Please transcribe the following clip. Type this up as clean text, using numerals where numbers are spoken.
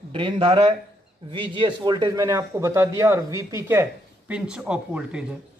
Drain धारा है। VGS voltage मैंने आपको बता दिया, और VP क्या है, pinch off voltage है।